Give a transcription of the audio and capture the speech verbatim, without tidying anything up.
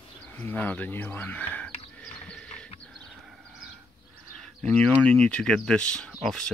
Now the new one. And you only need to get this offset.